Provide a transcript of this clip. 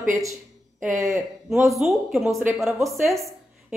Tapete no azul, que eu mostrei para vocês.